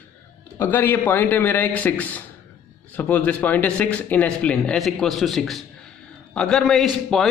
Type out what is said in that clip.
अगर ये पॉइंट है मेरा एक 6, suppose this point is 6 in S plane, S equals to 6, अगर मैं इस पॉइंट